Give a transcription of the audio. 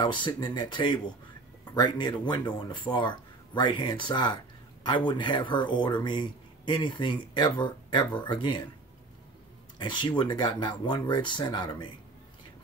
I was sitting in that table right near the window on the far right-hand side. I wouldn't have her order me anything ever, ever again. And she wouldn't have got not one red cent out of me.